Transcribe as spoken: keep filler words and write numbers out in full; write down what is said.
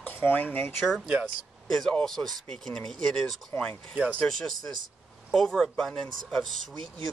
Cloying nature Yes. is also speaking to me. It is cloying. Yes. There's just this overabundance of sweet.